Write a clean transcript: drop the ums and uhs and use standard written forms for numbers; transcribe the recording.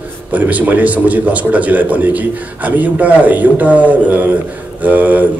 भनेपछि मैले समुचित बास्कोटाजीलाई भने कि हामी एउटा।